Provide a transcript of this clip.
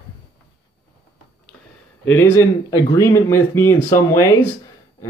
It is in agreement with me in some ways.